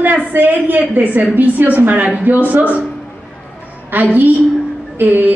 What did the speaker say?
Una serie de servicios maravillosos. Allí.